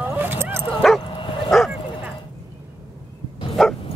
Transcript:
What are you talking about?